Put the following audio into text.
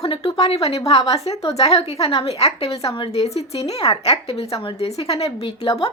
এখন একটু পানি পানি ভাব আছে। তো যাই হোক, এখানে আমি 1 টেবিল চামচ দিয়েছি চিনি আর 1 টেবিল চামচ দিয়েছি এখানে বিট লবণ।